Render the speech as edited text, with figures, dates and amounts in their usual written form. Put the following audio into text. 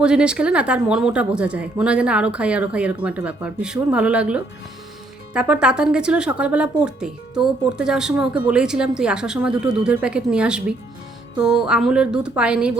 জিনিস খেলে না তার মর্মটা বোঝা যায়, মনে হয় যেন আরও খাই আরও খাই, এরকম একটা ব্যাপার। ভীষণ ভালো লাগলো। তারপর তাতান গেছিলো সকালবেলা পড়তে, তো পড়তে যাওয়ার সময় ওকে বলেইছিলাম তুই আসার সময় দুটো দুধের প্যাকেট নিয়ে আসবি। তো আমুলের দুধ পায়নি।